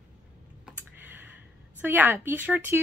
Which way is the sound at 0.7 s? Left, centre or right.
Right.